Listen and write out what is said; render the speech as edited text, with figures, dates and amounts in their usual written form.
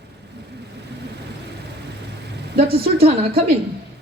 Doctor Sultana, come in.